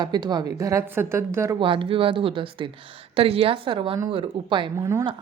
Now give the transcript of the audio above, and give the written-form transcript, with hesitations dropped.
स्थापित व्हावे, घरात सतत जर वादविवाद होत असतील तर या सर्वांवर उपाय म्हणून.